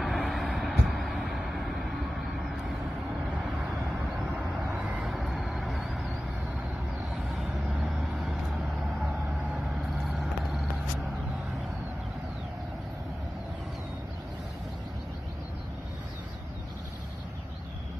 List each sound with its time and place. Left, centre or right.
0.0 s vehicle: centre
4.4 s vehicle: centre
5.0 s vehicle: centre
7.3 s vehicle: centre
10.0 s vehicle: centre